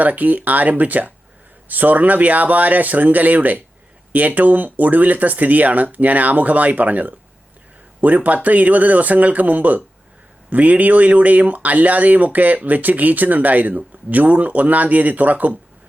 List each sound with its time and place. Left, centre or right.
0.0 s speech: right